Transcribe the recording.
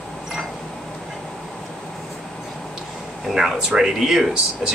And now it's ready to use. As